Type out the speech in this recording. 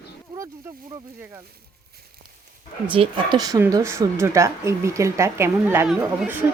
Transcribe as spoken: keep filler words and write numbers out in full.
পুরো জুতো পুরো ভিজে গেল। যে এত সুন্দর সূর্যটা এই বিকেলটা কেমন লাগলো অবশ্যই।